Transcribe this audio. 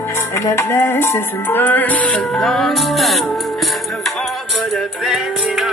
And that lesson to learn a long time. Have all but abandoned.